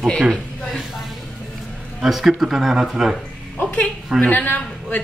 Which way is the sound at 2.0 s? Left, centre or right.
Centre.